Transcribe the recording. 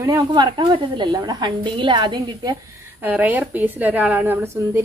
ഇവനെ നമുക്ക് മറക്കാൻ പറ്റത്തില്ലല്ലോ. നമ്മുടെ ഹണ്ടിങ്ങിൽ ആദ്യം കിട്ടിയ റെയർ പീസിൽ ഒരാളാണ് നമ്മുടെ സുന്ദരി.